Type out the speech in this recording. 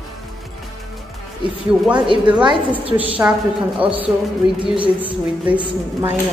If you want, if the light is too sharp, you can also reduce it with this minus.